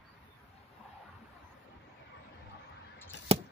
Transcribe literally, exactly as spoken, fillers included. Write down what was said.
(no speech)